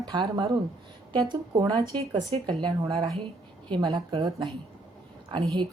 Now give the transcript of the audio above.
ठार मारून त्यातून कोणाचे कसे कल्याण होणार आहे हे मला कळत नाही. आणि हे.